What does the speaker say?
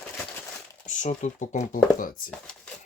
Що тут по комплектації?